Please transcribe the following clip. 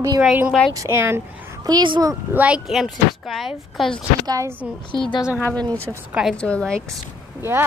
Be riding bikes, and please like and subscribe because he doesn't have any subscribes or likes. Yeah.